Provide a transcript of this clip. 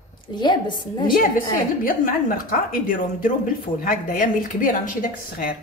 اليابس الناشف. اليابس. الأبيض مع المرقه يديروه بالفول هكذايا، mais الكبيرة ماشي داك الصغير.